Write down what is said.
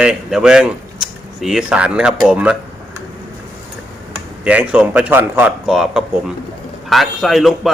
เดี๋ยวเบิ้ง สีสันครับผม แกงส้มปลาช่อนทอดกรอบครับผมผักใส่ลงไป